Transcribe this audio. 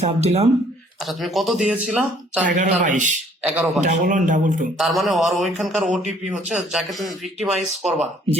চাপ দিলাম। আচ্ছা, তুমি কত দিয়েছিলা? 1122। 1122। 1122। তার মানে ওর ওইখানকার ওটিপি হচ্ছে যাকে তুমি ভিক্টিমাইজ করবা।